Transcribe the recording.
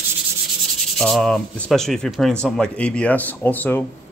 Especially if you're printing something like ABS also.